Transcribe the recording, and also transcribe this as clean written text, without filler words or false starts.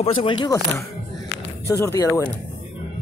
Por eso cualquier cosa. Yo surtida lo bueno.